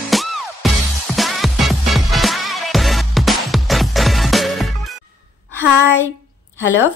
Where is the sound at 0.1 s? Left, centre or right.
Centre.